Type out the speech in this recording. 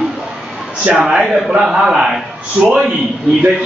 想来的不让他来，所以你的。